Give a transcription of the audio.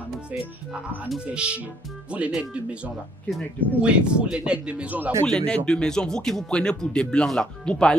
À nous faire chier. Vous les nègres de maison là. Quel nègre de maison? Oui, vous les nègres de maison là. Vous les nègres de maison, vous qui vous prenez pour des blancs là. Vous parlez.